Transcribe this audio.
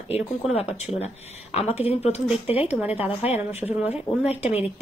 এরকম কোনো ব্যাপার ছিল না। আমাকে যেদিন প্রথম দেখতে যাই তোমাদের দাদা ভাই আর আমার শ্বশুর মশাই অন্য একটা মেয়ে দেখতে।